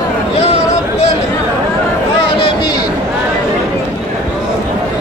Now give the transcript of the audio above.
Ya Rabbel Alemin.